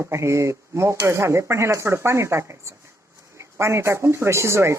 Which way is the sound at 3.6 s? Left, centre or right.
Right.